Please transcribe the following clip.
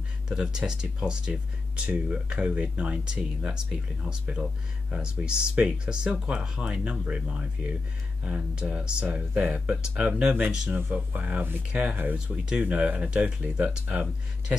That have tested positive to COVID-19. That's people in hospital as we speak. That's still quite a high number in my view, and so there. But no mention of how many care homes. But we do know anecdotally that